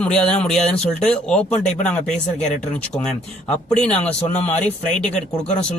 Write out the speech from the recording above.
முடியாதுன்னா முடியாதுன்னு சொல்லிட்டு ஓப்பன் டைப்பை நாங்கள் பேசுகிற கேரக்டர்னு வச்சுக்கோங்க. அப்படி நாங்கள் சொன்ன மாதிரி ஃப்ளைட் டிக்கெட் கொடுக்குறோம்.